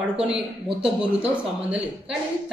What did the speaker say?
పడుకొని మొత్తం బొర్రుతో సంబంధం లేదు. కానీ.